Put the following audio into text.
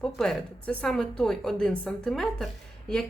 Попереду. Це саме той 1 см, який